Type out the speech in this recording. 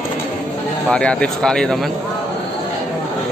Variatif sekali teman.